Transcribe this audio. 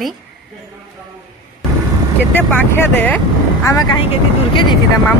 କେତେ ପାଖେ ଦେ, ଆମେ କାହିଁ କେତେ ଦୂରକେ ଯାଇଥିତା ମାମୁଁ।